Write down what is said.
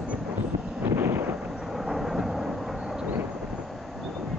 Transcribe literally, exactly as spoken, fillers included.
(no speech)